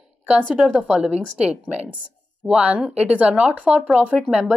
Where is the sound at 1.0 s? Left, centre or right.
Centre.